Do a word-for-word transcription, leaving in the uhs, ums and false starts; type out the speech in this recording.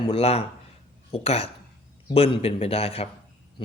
บนล่าง โอกาสเบิ้ลเป็นไปได้ครับ